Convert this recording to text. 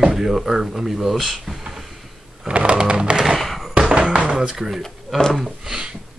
Video or amiibos. Oh, that's great.